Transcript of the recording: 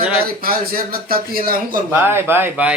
તારી file share નથી થતી એટલે શું કરવું? ભાઈ ભાઈ ભાઈ.